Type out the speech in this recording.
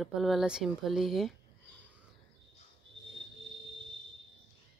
Purple वाला सिंफली है।